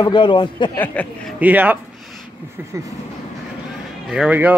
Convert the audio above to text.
Have a good one. Yep. Here we go.